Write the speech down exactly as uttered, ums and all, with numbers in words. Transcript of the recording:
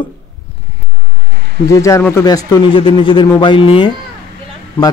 যে যার মতো ব্যস্ত নিজেদের নিজেদের মোবাইল নিয়ে।